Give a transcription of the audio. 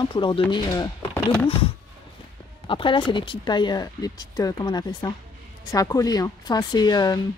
Pour leur donner le goût. Après là, c'est des petites pailles, des petites, comment on appelle ça? C'est à coller, hein. Enfin, c'est...